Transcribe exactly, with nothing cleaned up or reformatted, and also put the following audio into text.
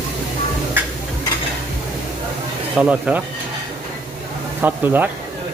Salata. Tatlılar.